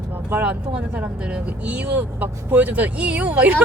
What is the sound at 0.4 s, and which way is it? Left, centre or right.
Speech, centre.